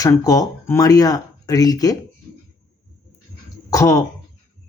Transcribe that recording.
ক মারিয়া রিলকে, খ।